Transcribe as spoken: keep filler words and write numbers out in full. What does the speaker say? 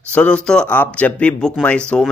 सो, दोस्तों आप जब भी बुक माई शो में।